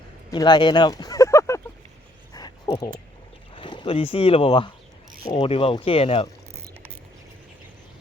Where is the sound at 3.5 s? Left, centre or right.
Left.